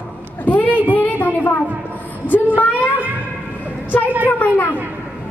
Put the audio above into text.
धेरै धेरै धन्यवाद। जुन माया चैत्र महिना।